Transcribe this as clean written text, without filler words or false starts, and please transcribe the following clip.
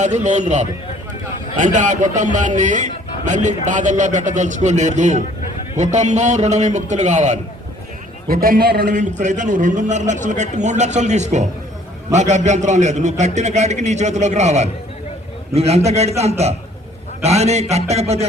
రాదు, లోన్ రాదు. అంటే ఆ కుటుంబాన్ని మళ్ళీ బాధల్లో పెట్టదలుచుకోలేదు. కుటుంబం రుణ విముక్తులు కావాలి. కుటుంబం రుణ విముక్తులు అయితే నువ్వు 2.5 లక్షలు కట్టి 3 లక్షలు తీసుకో, మాకు అభ్యంతరం లేదు. నువ్వు కట్టిన కాడికి నీ చేతిలోకి రావాలి. నువ్వు ఎంత కడితే అంత. కానీ కట్టకపోతే.